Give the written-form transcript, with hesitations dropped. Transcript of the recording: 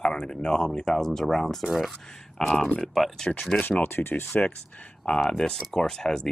I don't even know how many thousands of rounds through it. But it's your traditional 226. This, of course, has the